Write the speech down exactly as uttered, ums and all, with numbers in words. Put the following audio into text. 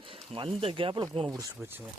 வந்த கேப்பில் பூனை பிடிச்சி போச்சுங்க.